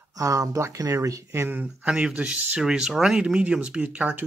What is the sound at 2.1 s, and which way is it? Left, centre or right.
Speech, right.